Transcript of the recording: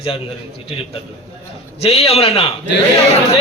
చేయడం జరిగింది టీడీపీ తరఫున. జై అమరన్న.